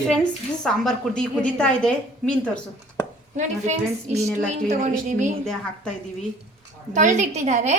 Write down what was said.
Friends, sambar ಕುದೀತಾ ಇದೆ. ಮೀನು ತೋರಿಸು. ನೋಡಿ ಫ್ರೆಂಡ್ಸ್, ಮೀನೆಲ್ಲ ಕ್ಲೀನ್ ಇದೆ, ಹಾಕ್ತಾ ಇದ್ದೀವಿ. ತೊಳೆದಿಟ್ಟಿದ್ದಾರೆ.